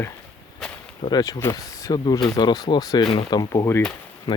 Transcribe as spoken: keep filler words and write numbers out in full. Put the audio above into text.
До речі, вже все дуже заросло сильно там по горі.